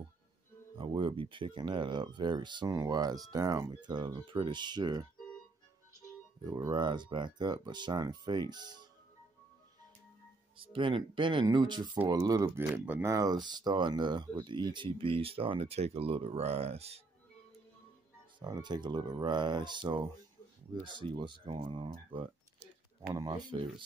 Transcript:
I will be picking that up very soon while it's down, because I'm pretty sure it will rise back up. But Shining Fates, it's been in neutral for a little bit, but now it's starting to, with the ETB, starting to take a little rise. Starting to take a little rise. So we'll see what's going on. But one of my favorites.